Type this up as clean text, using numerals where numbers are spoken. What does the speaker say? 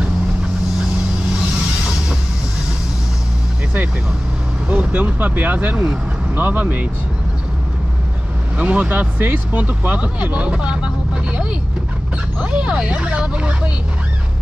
É isso aí, pessoal. Voltamos para BA-01 novamente. Vamos rodar 6.4 km. Olha, vamos lavar roupa ali, olha aí. Olha, olha, a mulher lavando roupa aí.